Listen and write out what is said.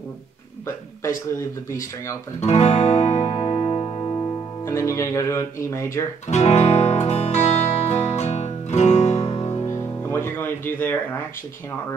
But basically leave the B string open. And then you're going to go to an E major. And what you're going to do there, and I actually cannot